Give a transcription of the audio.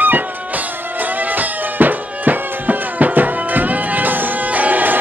(no speech)